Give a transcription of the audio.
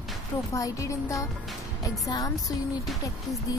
Provided in the exam, so you need to practice these.